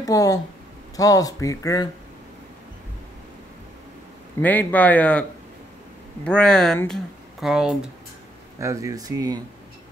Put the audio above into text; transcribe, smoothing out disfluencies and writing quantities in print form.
Simple tall speaker made by a brand called, as you see,